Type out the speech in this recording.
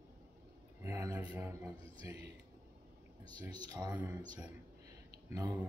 We are unavailable to take you. And 6 called and said, No.